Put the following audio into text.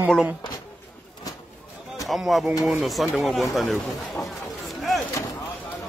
Mụrụ m ọmụ abụ nwa unu Sunday Nwogbonta na-ekwu.